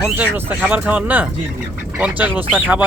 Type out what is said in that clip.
50 বস্তা খাবার খাওয়ান না? জি জি। 50 বস্তা খাবার।